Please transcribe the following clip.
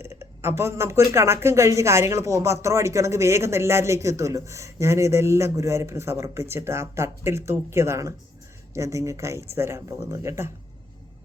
അപ്പം നമുക്കൊരു കണക്കും കഴിഞ്ഞ് കാര്യങ്ങൾ പോകുമ്പോൾ അത്ര അടിക്കണമെങ്കിൽ വേഗം എല്ലാവരിലേക്കും എത്തുമല്ലോ. ഞാൻ ഇതെല്ലാം ഗുരുവായൂരപ്പന് സമർപ്പിച്ചിട്ട് ആ തട്ടിൽ തൂക്കിയതാണ് ഞാൻ നിങ്ങൾക്ക് അയച്ചു തരാൻ പോകുന്നത് കേട്ടോ.